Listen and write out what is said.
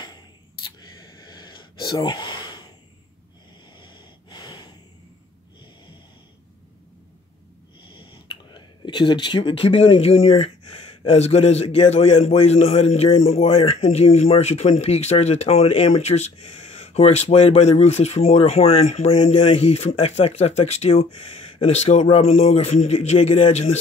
So, because it's Cuba Gooding Jr. as good as it gets. Oh yeah, and Boys in the Hood and Jerry Maguire and James Marshall, Twin Peaks stars the talented amateurs who are exploited by the ruthless promoter Horn, Brian Dennehy from FXFX2, and the scout Robin Logan from Jagged Edge and the